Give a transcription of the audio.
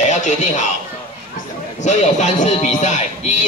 要决定好。所以有3次比赛，一。